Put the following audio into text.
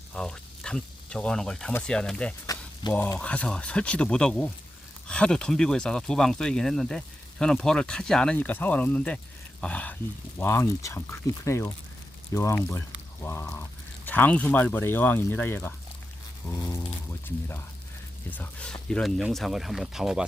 아우, 저거 하는 걸 담았어야 하는데 뭐 가서 설치도 못하고 하도 덤비고 있어서 두 방 쏘이긴 했는데 저는 벌을 타지 않으니까 상관없는데, 아, 이 왕이 참 크긴 크네요. 여왕벌. 와, 장수말벌의 여왕입니다, 얘가. 오, 멋집니다. 그래서 이런 영상을 한번 담아봤.